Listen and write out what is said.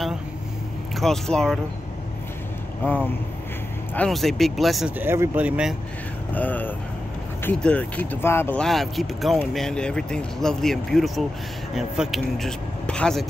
Across Florida. I don't say big blessings to everybody, man. Keep the vibe alive. Keep it going, man. Everything's lovely and beautiful and fucking just positive.